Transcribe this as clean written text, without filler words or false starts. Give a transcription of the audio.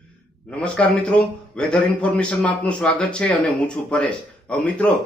નમસ્કાર મિત્રો, વેધર ઇન્ફોર્મેશનમાં આપનું સ્વાગત છે અને હું છું પરેશ. હવે મિત્રો,